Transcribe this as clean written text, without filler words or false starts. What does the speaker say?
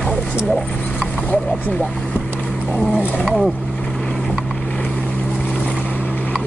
これ死んだろ。これは死んだ。